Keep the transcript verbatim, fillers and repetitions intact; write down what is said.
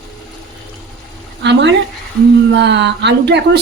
আমার আলুটা এখন।